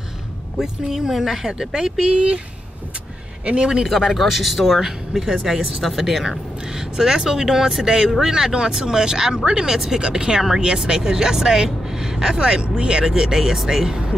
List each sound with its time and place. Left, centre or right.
0.6 s speech: centre; by 2.4 s right
3.4 s speech: right
3.9 s speech: centre
5.9 s speech: centre